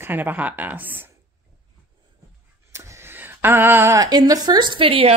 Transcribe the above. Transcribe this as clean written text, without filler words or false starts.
Kind of a hot mess. In the first video,